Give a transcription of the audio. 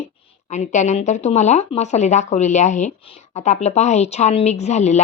आणि त्यानंतर तुम्हाला मसाले दाखवलेले आहे. आता आपलं पहा हे छान मिक्स झालेलं.